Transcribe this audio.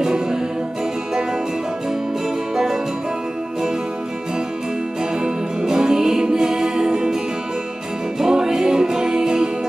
Well. I remember one evening in the pouring rain.